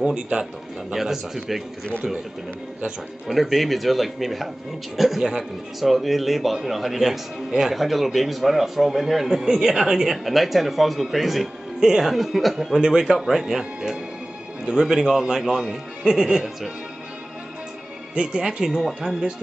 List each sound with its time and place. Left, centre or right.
0.0 s speech: centre
3.3 s a man's voice: centre
14.6 s speech: centre
18.1 s speech: centre